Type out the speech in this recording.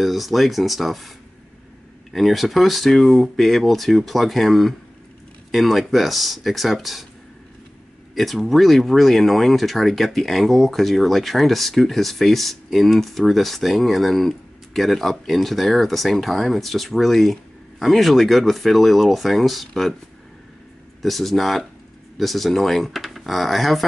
His legs and stuff. And you're supposed to be able to plug him in like this, except it's really, really annoying to try to get the angle because you're like trying to scoot his face in through this thing and then get it up into there at the same time. It's just really... I'm usually good with fiddly little things, but this is not... This is annoying. I have found